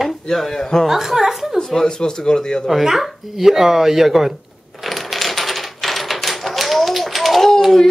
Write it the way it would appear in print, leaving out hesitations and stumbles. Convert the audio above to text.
Yeah. Huh. Oh, that's gonna It's supposed to go to the other way. Okay. Yeah, go ahead. Oh.